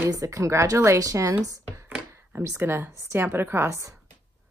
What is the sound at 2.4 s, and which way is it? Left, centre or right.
A woman's voice, right.